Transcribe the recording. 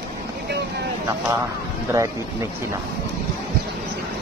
Naka dry picnic sila.